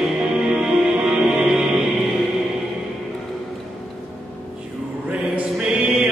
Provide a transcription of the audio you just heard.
You raise me.